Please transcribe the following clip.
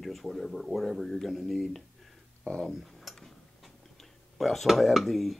Just whatever you're going to need. I also have the